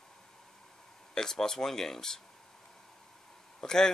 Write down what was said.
Xbox One games. Okay.